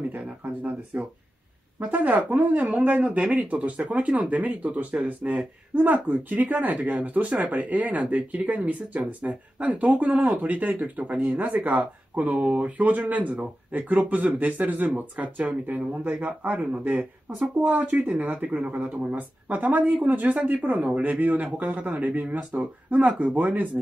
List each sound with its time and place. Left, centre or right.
0.1 s speech: right